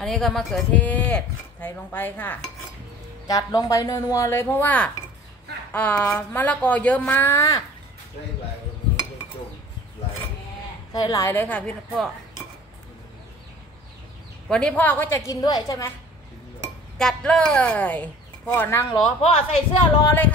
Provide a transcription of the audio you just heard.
อันนี้ก็มะเขือเทศใส่ลงไปค่ะ จัดลงไปนัวๆเลยเพราะว่า มะละกอเยอะมาก ใส่หลาย ใส่หลายเลยค่ะพี่พ่อ วันนี้พ่อก็จะกินด้วยใช่ไหม จัดเลย พ่อนั่งรอ พ่อใส่เสื้อรอเลยค่ะ